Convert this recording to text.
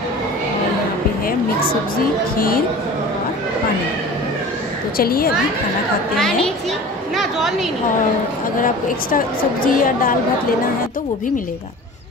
और यहाँ पे है मिक्स सब्जी, खीर और पानी। तो चलिए अभी खाना खाते हैं। और अगर आपको एक्स्ट्रा सब्जी या दाल भात लेना है तो वो भी मिलेगा।